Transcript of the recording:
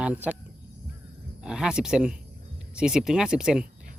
ณสัก50 เซน40-50 เซน